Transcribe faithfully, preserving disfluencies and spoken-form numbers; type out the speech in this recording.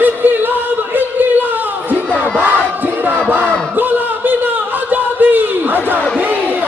ইনকিলাব, ইনকিলাব! জিন্দাবাদ, জিন্দাবাদ! গোলামি না আজাদি! আজাদি।